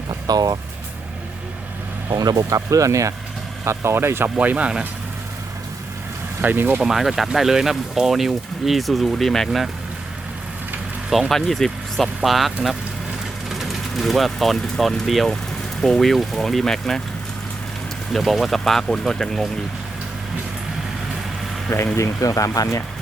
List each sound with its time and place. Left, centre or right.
0.3 s speech: right
2.1 s speech: right
3.6 s speech: right
4.4 s speech: right
6.4 s speech: right
6.7 s speech: centre
11.1 s speech: centre
18.1 s speech: centre
21.9 s speech: left